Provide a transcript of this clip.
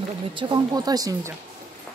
めっちゃ観光大使いんじゃん。